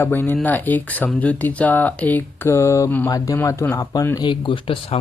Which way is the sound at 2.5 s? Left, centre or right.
Left.